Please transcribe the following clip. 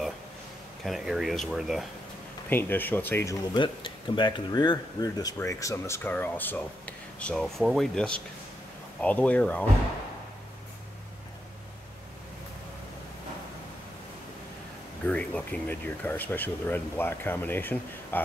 Kind of areas where the paint does show its age a little bit. Come back to the rear, rear disc brakes on this car also. So four-way disc all the way around. Great looking Midyear car, especially with the red and black combination.